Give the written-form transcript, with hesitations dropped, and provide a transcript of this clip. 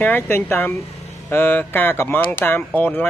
ងាយទិញតាមការកម្មង់តាមអនឡាញ។